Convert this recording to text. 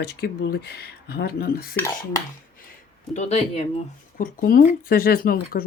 Кабачки були гарно насичені. Додаємо куркуму, це ж я знову кажу.